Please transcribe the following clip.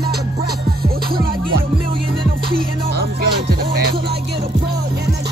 Out of breath, or till I get a million and I'm feeding all I'm going to the bathroom. Till I get a plug and I